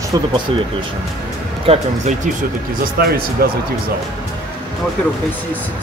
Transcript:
Что ты посоветуешь им? Как им зайти все-таки, заставить себя зайти в зал? Ну, во-первых, найти